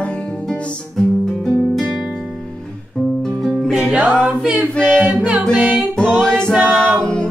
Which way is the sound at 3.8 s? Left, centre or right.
Right.